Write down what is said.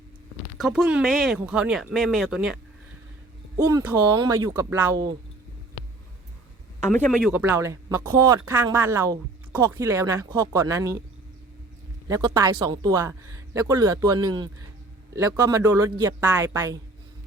เขาเพิ่งแม่ของเขาเนี่ย แม่แมวตัวเนี้ย อุ้มท้องมาอยู่กับเรา อ่ะไม่ใช่มาอยู่กับเราเลย มาคลอดข้างบ้านเราคอกที่แล้วนะคอกก่อนหน้านี้ แล้วก็ตายสองตัว แล้วก็เหลือตัวหนึ่ง แล้วก็มาโดนรถเหยียบตายไป